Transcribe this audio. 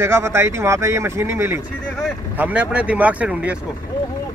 जगह बताई थी वहाँ पे ये मशीन नहीं मिली, हमने अपने दिमाग से ढूंढी इसको।